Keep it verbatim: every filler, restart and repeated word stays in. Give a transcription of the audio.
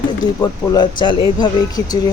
দুই পট পোলার চাল, এইভাবেই খিচুড়ি।